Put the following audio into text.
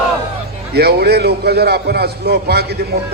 एवढे लोक जर आपण असलो, पहा किती मोठं.